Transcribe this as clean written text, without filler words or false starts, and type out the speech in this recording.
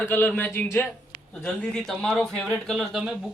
Colour matching છે, તો જલ્દીથી તમારો ફેવરેટ કલર તમે બુક.